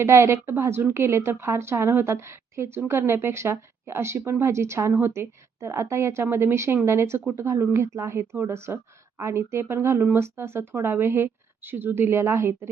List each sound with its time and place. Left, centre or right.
0.1 s a woman's voice: right